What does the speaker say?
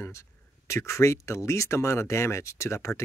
To create the least amount of damage to that particular.